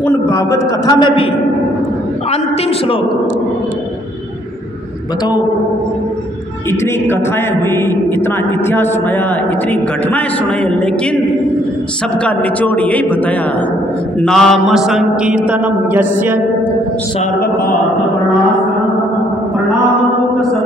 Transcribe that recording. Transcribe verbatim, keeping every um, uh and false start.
उन भागवत कथा में भी अंतिम श्लोक बताओ, इतनी कथाएं हुई, इतना इतिहास सुनाया, इतनी घटनाएं सुनाई, लेकिन सबका निचोड़ यही बताया, नाम संकीर्तनम यस्य सर्व पाप प्रणाशनम प्रणाम।